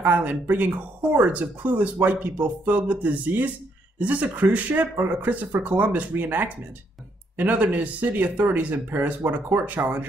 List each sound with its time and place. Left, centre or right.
0.0 s speech: centre